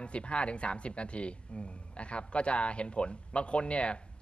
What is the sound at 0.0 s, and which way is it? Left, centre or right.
A man's voice, left.